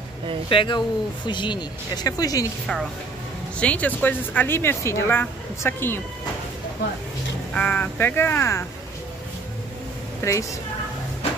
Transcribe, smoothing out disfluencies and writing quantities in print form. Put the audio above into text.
É. Pega o Fugini. Acho que é Fugini que fala. Gente, as coisas... Ali, minha filha, lá, no saquinho. Ah, pega 3.